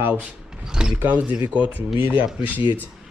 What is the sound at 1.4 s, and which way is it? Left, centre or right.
Speech, right.